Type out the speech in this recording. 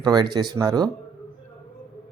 Provide చేస్తున్నారు.